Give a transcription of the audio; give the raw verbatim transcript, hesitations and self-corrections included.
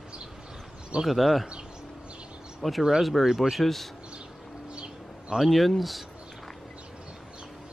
Look at that. Bunch of raspberry bushes, onions.